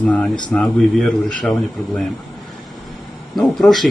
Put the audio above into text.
Znanje, snagu i vjeru u rješavanje problema. No u prošlih